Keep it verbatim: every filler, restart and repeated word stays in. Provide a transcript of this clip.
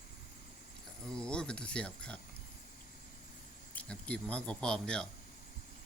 โอ้ยเป็นตาแซ่บคัก น้ำจิ้มมันก็พร้อมแล้ว